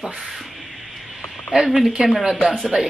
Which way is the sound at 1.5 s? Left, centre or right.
Centre.